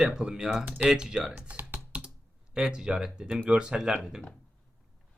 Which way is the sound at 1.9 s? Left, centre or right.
Centre.